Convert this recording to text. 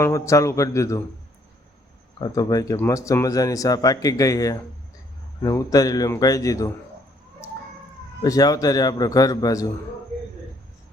ચાલુ કરી દીધું. કાં તો ભાઈ કે મસ્ત મજાની ચા પાકી ગઈ છે અને ઉતારી લો એમ કહી દીધું. પછી આવતા રહ્યા આપણે ઘર બાજુ.